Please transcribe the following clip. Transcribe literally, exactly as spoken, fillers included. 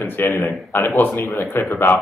Couldn't see anything. And it wasn't even a clip about.